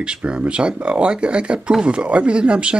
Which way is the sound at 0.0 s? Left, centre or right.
Centre.